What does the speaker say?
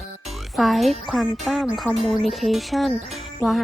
5. Quantum Communication.